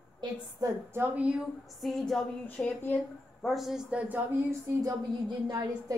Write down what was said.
It's the WCW Champion versus the WCW United States.